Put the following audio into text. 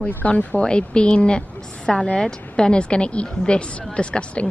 We've gone for a bean salad. Ben is going to eat this disgusting